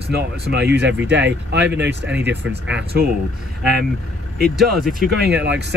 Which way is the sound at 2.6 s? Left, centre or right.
Right.